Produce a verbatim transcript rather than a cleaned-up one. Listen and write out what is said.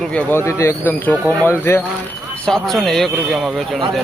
રૂપિયા ભાવ છે. એકદમ ચોખ્ખો માલ છે. સાતસો ને એક રૂપિયામાં વેચાણ છે.